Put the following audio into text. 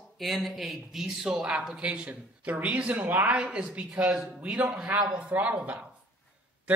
In a diesel application. The reason why is because we don't have a throttle valve.